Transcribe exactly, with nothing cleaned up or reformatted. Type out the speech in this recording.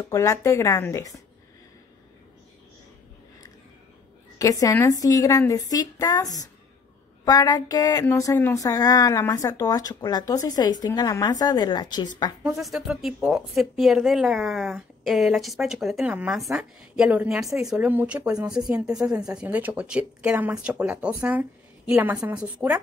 Chocolate grandes. Que sean así grandecitas para que no se nos haga la masa toda chocolatosa y se distinga la masa de la chispa. De este otro tipo se pierde la, eh, la chispa de chocolate en la masa y al hornear se disuelve mucho y pues no se siente esa sensación de choco chip, queda más chocolatosa y la masa más oscura.